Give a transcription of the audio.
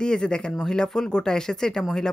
এই যে দেখেন মহিলা ফুল গোটা এসেছে, এটা মহিলা।